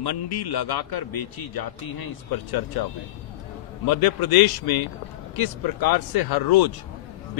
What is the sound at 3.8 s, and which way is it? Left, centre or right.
Speech, left.